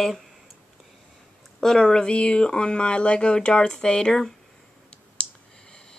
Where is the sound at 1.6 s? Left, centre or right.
Centre.